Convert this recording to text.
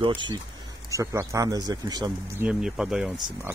Wilgoci przeplatane z jakimś tam dniem niepadającym. A